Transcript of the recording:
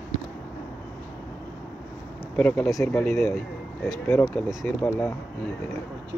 Espero que les sirva la idea ahí. Espero que les sirva la idea.